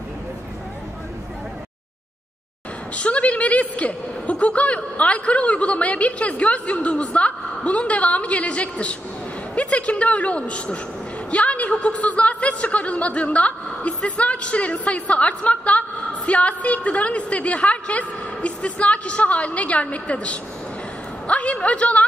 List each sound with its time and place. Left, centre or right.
3.0 s a woman's voice: left